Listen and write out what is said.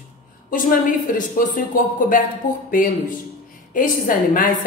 Os mamíferos possuem corpo coberto por pelos. Estes animais se